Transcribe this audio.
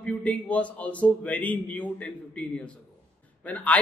Computing was also very new 10-15 years ago. When I